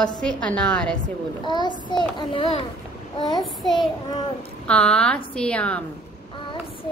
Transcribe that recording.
अ से अनार, ऐसे बोलो। अ से अनार, अ से आम, आ से आम। आ से।